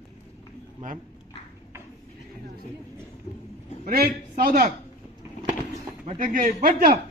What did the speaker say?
Ma'am parade सावधान, बैठेंगे, बढ़ जा।